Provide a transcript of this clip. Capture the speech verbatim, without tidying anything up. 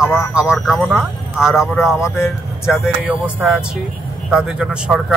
আমার আমার কামনা। আর আমরা আমাদের যাদের এই অবস্থায় আছি তাদের জন্য সরকার।